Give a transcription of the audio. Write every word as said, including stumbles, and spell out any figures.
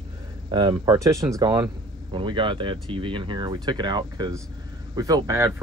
Um, partition's gone. When we got it, they had T V in here. We took it out 'cause we felt bad for